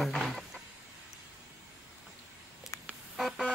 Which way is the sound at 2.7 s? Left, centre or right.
Left.